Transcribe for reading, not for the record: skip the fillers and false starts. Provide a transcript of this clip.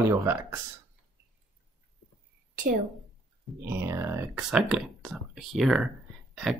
Of x? 2. Yeah, exactly. So here, x.